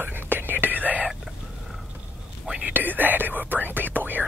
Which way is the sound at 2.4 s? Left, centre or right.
Centre.